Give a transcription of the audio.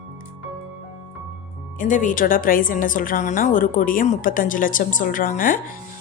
இந்த வீட்டோட ப்ரைஸ் என்ன சொல்கிறாங்கன்னா 1,35,00,000 சொல்கிறாங்க.